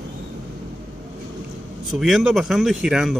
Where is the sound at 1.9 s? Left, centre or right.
Centre.